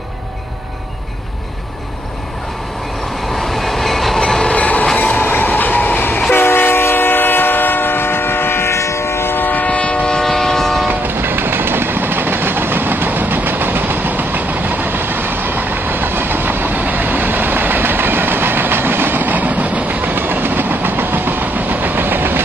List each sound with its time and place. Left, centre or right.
3.3 s train: centre
4.6 s train: left
8.7 s train: left
9.3 s train: left
9.7 s train: left; by 10.9 s centre
10.9 s train: right